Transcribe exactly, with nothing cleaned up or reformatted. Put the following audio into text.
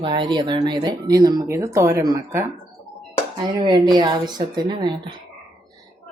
വാരിയതാണ് ഇത്. ഇനി നമുക്കിത് തോരൻ വെക്കാം. അതിന് വേണ്ടി ആവശ്യത്തിന് വേണ്ട.